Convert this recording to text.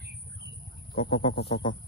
Kok kok kok kok kok.